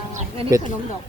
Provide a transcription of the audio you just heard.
อันนี้ขนมดอก